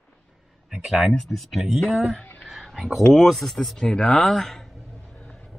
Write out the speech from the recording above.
Ein kleines Display hier, ein großes Display da.